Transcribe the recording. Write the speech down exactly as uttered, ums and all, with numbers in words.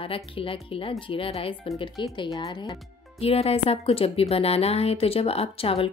हमारा खिला खिला जीरा राइस बनकर के तैयार है। जीरा राइस आपको जब भी बनाना है तो जब आप चावल।